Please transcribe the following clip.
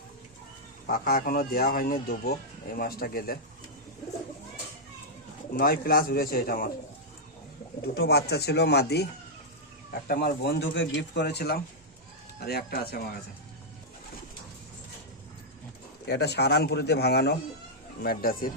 পাখা এখনও দেওয়া হয়নি, দেবো এই মাসটা গেলে। 9 প্লাস উড়েছে এটা আমার। দুটো বাচ্চা ছিল মাদি, একটা আমার বন্ধুকে গিফট করেছিলাম, আর একটা আছে আমার কাছে। এটা সারানপুরিতে ভাঙানো ম্যাড্রাসির।